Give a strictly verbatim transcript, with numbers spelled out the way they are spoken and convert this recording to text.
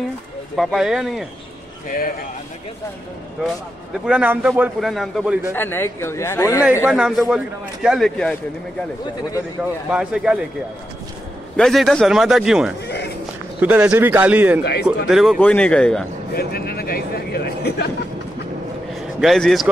पापा है या नहीं है? तो, तो पूरा नाम तो बोल, पूरा नाम तो बोल इधर। नहीं बोलना एक बार नाम तो बोल। क्या लेके आए थैली में, क्या लेके आए वो तो दिखाओ। बाहर से क्या लेके आया? गाइस इतना शर्माता क्यों है तू? तो वैसे भी काली है, को, तेरे को कोई नहीं कहेगा। गाइस इसको।